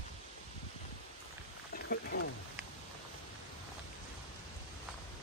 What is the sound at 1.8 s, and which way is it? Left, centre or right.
Wild animals, left.